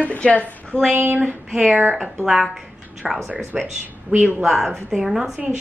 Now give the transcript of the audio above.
Just plain pair of black trousers, which we love. They are not saying